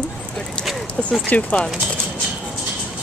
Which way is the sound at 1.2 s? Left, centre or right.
Left.